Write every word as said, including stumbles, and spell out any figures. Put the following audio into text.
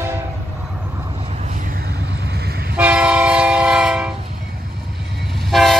(no speech)